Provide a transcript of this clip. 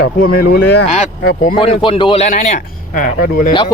พูดไม่รู้เรื่อง ผมไม่ คุณดูแล้วนะเนี่ย ก็ดูแล้ว แล้ว